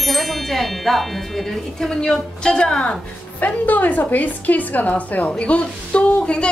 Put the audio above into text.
템의 송지아입니다. 오늘 소개드릴 이템은요, 짜잔! 펜더에서 베이스 케이스가 나왔어요. 이것도 굉장히